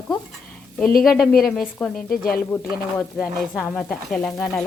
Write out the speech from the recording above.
ఎల్లిగడ్డ మీరం వేసుకొని తింటే జలుబు ఉట్టిగానే పోతుంది అనే సామెత తెలంగాణలో.